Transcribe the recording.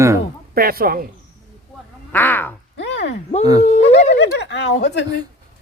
82 อ้าว อ้าวจะนี่